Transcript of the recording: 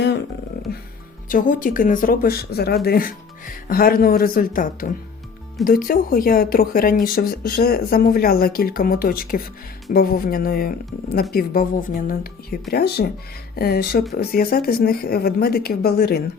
Чого тільки не зробиш заради гарного результату. До цього я трохи раніше вже замовляла кілька моточків бавовняної, напівбавовняної пряжі, щоб зв'язати з них ведмедиків балерин.